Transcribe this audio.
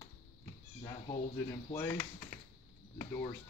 That holds it in place. The door